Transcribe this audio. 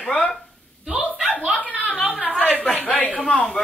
Bro. Dude, stop walking all over the house like that. Hey, come on, bro.